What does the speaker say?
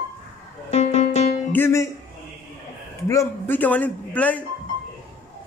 Give me, Big Mwalimu play.